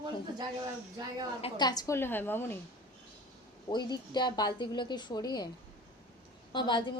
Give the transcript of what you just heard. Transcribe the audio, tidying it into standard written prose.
এক কাজ করলে হয় মামুনি, ওই দিকটা বালতিগুলোকে সরিয়ে, বালতি।